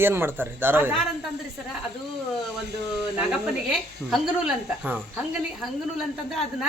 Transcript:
ಏನ್ ಮಾಡ್ತಾರೆ ಧಾರಾವಾಹಿ? ದಾರ ಅಂತಂದ್ರಿ ಸರ, ಅದು ಒಂದು ನಾಗಪ್ಪನಿಗೆ ಹಂಗನೂಲ್ ಅಂತ. ಹಂಗನೂಲ್ ಅಂತಂದ್ರೆ ಅದನ್ನ.